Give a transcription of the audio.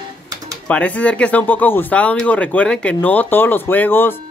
Parece ser que está un poco ajustado, amigos. Recuerden que no todos los juegos.